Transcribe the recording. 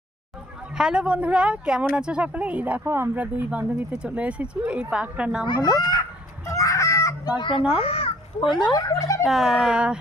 Hello বন্ধুরা, কেমন আছো সকলে? এই দেখো আমরা দুই বান্ধবীতে চলে এসেছি। এই পার্কটার নাম হলো।